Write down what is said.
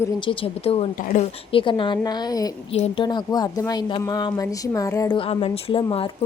గురించి చెబుతూ ఉంటాడు. ఇక నాన్న ఏంటో నాకు అర్థమైందమ్మా, ఆ మనిషి మారాడు, ఆ మనిషిలో మార్పు.